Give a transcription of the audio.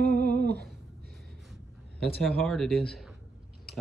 That's how hard it is.